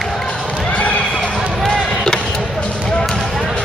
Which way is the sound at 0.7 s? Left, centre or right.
Left.